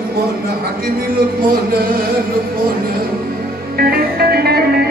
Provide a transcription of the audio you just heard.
Lukman, Hakimi Lukman, Lukman.